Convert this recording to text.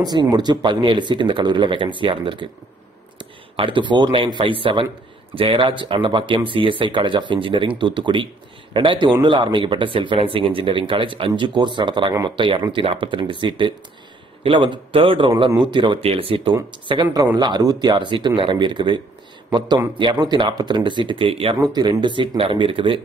Counselling முடிச்சு 17 seat இந்த கல்லூரியில் வேகன்சியாக இருந்திருக்கு. அடுத்து 4957 Jayaraj Annabakkiyam CSI college of engineering Thoothukudi. 2001 ஆரம்பிக்கப்பட்ட self financing engineering college 5 course நடத்துறாங்க. மொத்தம் 242 சீட்டு. இதில் வந்து தேர்ட் ரவுண்டில் 127 சீட்டும் செகண்ட் ரவுண்டில் 66 சீட்டும் நிரம்பி இருக்குது. மொத்தம் 242 சீட்டுக்கு 202 சீட் நிரம்பி இருக்குது.